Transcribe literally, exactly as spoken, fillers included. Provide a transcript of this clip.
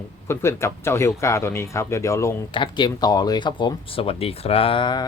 เพื่อนๆกับเจ้าเฮลกาตัวนี้ครับ เดี๋ยวเดี๋ยวลงการ์ดเกมต่อเลยครับผม สวัสดีครับ